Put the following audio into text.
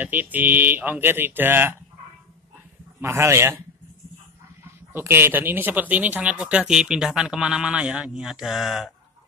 Jadi di ongkir tidak mahal ya. Oke, dan ini seperti ini sangat mudah dipindahkan kemana-mana ya. Ini ada.